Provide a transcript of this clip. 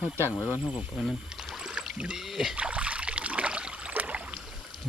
เขาจังไว้ก่อนเขาก็ปล่อยมัน ดี